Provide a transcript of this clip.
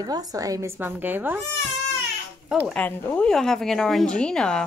Us, or Amy's mum gave us. Oh, and oh, you're having an orangina.